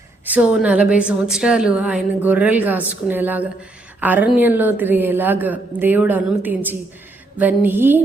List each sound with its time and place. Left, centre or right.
0.3 s a woman's voice: centre